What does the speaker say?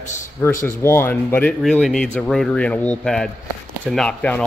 Versus one, but it really needs a rotary and a wool pad to knock down